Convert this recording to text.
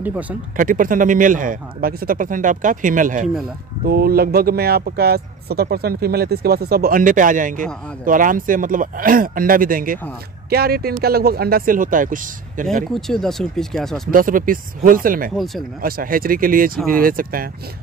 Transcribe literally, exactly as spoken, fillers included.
Percent thirty percent अभी mail है, हाँ। बाकी सत्तर परसेंट आपका फीमेल है। फीमेल है। तो लगभग में आपका सत्तर परसेंट फीमेल है, तो इसके बाद से सब अंडे पे आ जाएंगे। हाँ, आ तो आराम से मतलब अंडा भी देंगे। हाँ। क्या रेट इनका लगभग अंडा सेल होता है, कुछ जानकारी? कुछ दस रुपीज के आसपास। दस रुपये पीस होलसेल में? होलसेल में। अच्छा, हैचरी के लिए भी भेज सकते हैं।